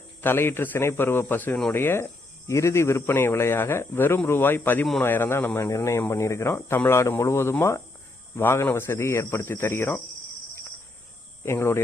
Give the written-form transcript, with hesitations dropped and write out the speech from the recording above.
தலையீற்று சினைப்பருவ பசுவினுடைய இறுதி விற்பனை விலையாக வெறும் ரூபாய் 13,000 தான் நம்ம நிர்ணயம் பண்ணியிருக்கிறோம். தமிழ்நாடு முழுவதுமாக வாகன வசதியை ஏற்படுத்தி தருகிறோம். எங்களுடைய